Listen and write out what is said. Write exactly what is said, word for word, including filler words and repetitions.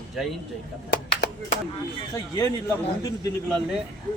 ಜೈ ಹಿಂದ್, ಜೈ Karnataka. So ಏನಿಲ್ಲ, ಮುಂದಿನ ದಿನಗಳಲ್ಲಿ.